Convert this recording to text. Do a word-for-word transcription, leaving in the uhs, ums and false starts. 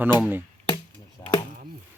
พนมนี่ สาม